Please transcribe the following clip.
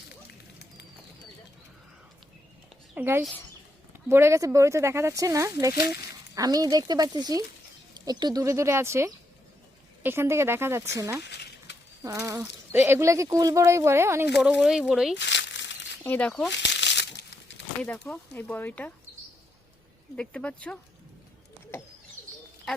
Guys, বড়ই গাছে বড়ই তো দেখা যাচ্ছে না, লেকিন আমি দেখতে পাচ্ছি একটু দূরে দূরে আছে, এখান থেকে দেখা যাচ্ছে না। তো এগুলাকে কুল বড়ই বলে, অনেক বড় বড়ই বড়ই। এই দেখো, এই দেখো, এই বড়ইটা দেখতে পাচ্ছ?